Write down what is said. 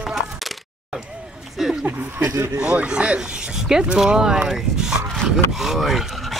Sit. Good boy, sit. Good boy. Good boy.